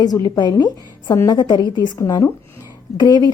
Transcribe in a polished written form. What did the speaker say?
ఉల్లిపాయల్ని సన్నగా తరిగి తీసుకున్నాను. గ్రేవీ.